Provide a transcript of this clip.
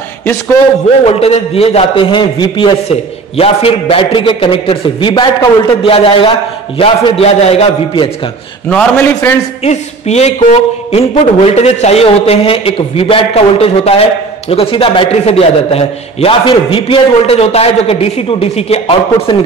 इसको वो वोल्टेजेस दिए जाते हैं VPS से या फिर बैटरी के कनेक्टर से। VBAT का वोल्टेज दिया जाएगा या फिर दिया जाएगा VPH का। नॉर्मली फ्रेंड्स इस पीए को इनपुट वोल्टेजेस चाहिए होते हैं, एक VBAT का वोल्टेज होता है जो कि सीधा बैटरी से दिया जाता है, या फिर VPH voltage होता है जो कि DC to DC के आउटपुट से।